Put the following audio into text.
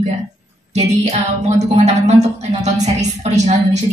Jadi mohon dukungan teman-teman untuk nonton series original Indonesia.